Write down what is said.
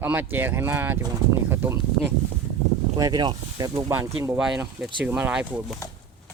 เอามาแจกให้มาจุนี่ข้าวต้มนี่ พ่อแม่พี่น้อง แบบลูกบ้านกินบ่ไหวเนาะ แบบซื้อมาหลายโพดบ่